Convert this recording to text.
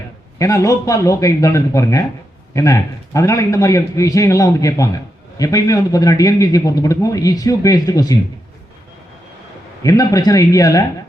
ஏன்னா லோக்பால் லோக் ஆயுக்தான்னு இருக்கு பாருங்க. என்ன, அதனால இந்த மாதிரி விஷயங்கள்லாம் வந்து கேட்பாங்க. எப்பயுமே வந்து பார்த்தீங்கன்னா டிஎன்பிஎஸ்சி பொறுத்த மட்டும் issue based question. என்ன பிரச்சனை இந்தியாவில்?